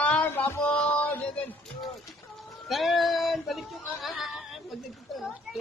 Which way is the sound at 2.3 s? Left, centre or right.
Centre.